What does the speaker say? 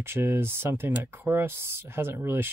Which is something that Coros hasn't really